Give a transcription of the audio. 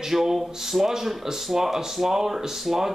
Joel Slaughter.